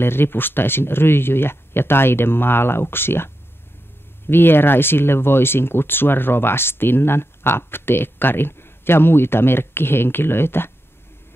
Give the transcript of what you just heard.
Ripustaisin ryijyjä ja taidemaalauksia. Vieraisille voisin kutsua rovastinnan, apteekkarin ja muita merkkihenkilöitä.